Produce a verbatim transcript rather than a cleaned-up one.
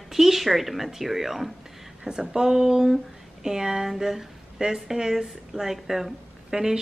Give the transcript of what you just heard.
T-shirt material. Has a bowl, and this is like the finished.